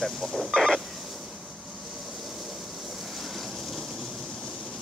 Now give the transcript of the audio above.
Tempo.